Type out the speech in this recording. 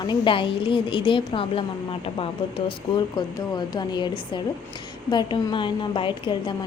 Morning daily ఇదే problem అనమాట బాబుతో. స్కూల్కి వద్దు వద్దు అని ఏడుస్తాడు. బట్ మా ఆయన బయటకు వెళ్దామని.